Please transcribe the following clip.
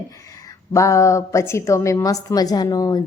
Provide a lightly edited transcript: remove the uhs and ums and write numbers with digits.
પછી તો અમે મસ્ત મજાનો.